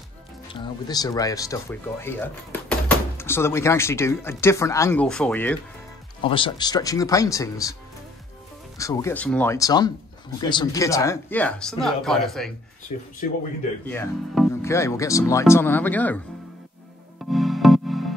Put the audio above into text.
With this array of stuff we've got here, so that we can actually do a different angle for you of us stretching the paintings. So we'll get some lights on, we'll get some kit out. Yeah, so that kind of thing. See what we can do. Yeah. Okay, we'll get some lights on and have a go.